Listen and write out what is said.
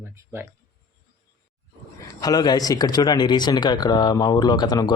Much. Bye. Hello guys, ఇక్కడ చూడండి, రీసెంట్గా ఇక్కడ మా ఊర్లో ఒక అతను.